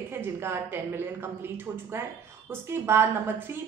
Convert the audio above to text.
है जिनका 10 million complete हो चुका है। उसके बाद नंबर 3।